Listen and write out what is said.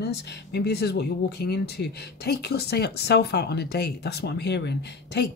Maybe this is what you're walking into. Take yourself out on a date. That's what I'm hearing. Take